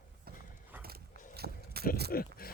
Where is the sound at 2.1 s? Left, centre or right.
Left.